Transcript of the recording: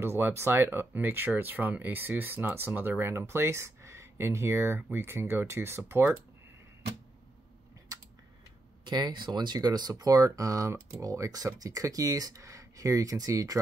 To the website, make sure it's from ASUS, not some other random place. In here, we can go to support. Okay, so once you go to support, we'll accept the cookies. Here you can see